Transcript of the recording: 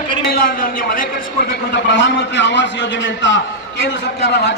ಕಡಿಮೆ ಇಲ್ಲ ಅಂದ್ರೆ ಅವನಿಗೆ ಮನೆ ಕಟ್ಟಿಸ್ಕೊಡ್ಬೇಕು ಅಂತ ಪ್ರಧಾನಮಂತ್ರಿ ಆವಾಸ್ ಯೋಜನೆ ಅಂತ ಕೇಂದ್ರ ಸರ್ಕಾರ, ರಾಜ್ಯ.